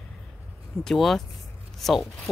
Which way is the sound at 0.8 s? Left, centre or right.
Centre.